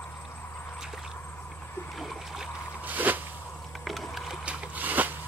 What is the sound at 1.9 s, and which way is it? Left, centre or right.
Splash, centre.